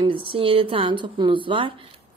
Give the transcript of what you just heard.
İçin 7 tane topumuz var.